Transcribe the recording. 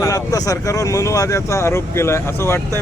आता सरकारवर मनुवाद्याचा आरोप केलाय, असं वाटतंय.